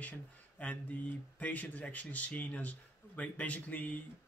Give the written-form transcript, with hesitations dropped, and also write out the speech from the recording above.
And the patient is actually seen as basically.